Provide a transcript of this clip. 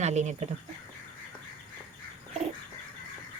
4 line എടുക്കട്ടോ.